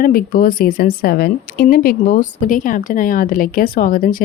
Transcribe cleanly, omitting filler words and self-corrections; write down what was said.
Big boss season 7. ഇന്ന് big boss പുതിയ ക്യാപ്റ്റനായ ആദിലയ്ക്ക് സ്വാഗതം.